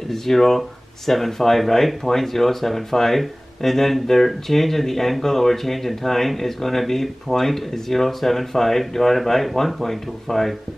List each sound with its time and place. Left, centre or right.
0.1 s speech: centre